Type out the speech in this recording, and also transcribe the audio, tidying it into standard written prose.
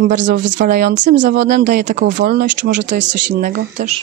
Bardzo wyzwalającym zawodem, daje taką wolność, czy może to jest coś innego też?